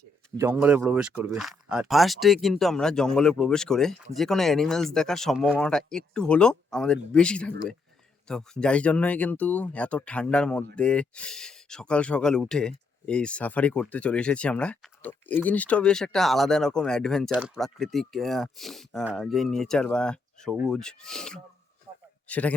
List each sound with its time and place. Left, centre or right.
0.3 s speech: centre
21.9 s a sound: centre
22.3 s a man's voice: centre